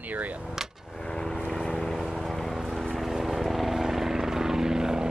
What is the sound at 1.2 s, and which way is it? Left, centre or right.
Vehicle, centre.